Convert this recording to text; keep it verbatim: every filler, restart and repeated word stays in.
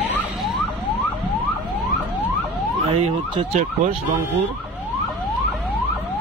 এই হচ্ছে চেকপোস্ট রংপুর।